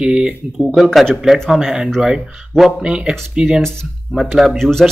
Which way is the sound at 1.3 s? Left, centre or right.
Centre.